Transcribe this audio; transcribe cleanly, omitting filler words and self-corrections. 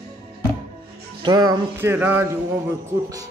To je Omke radi u ovoj kući.